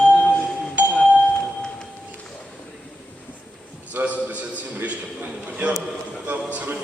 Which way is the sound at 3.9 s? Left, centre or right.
Right.